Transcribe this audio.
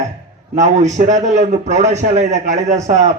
ನಾವು ಶಿರಾದಲ್ಲಿ ಒಂದು ಪ್ರೌಢಶಾಲೆ ಇದೆ, ಕಾಳಿದಾಸ.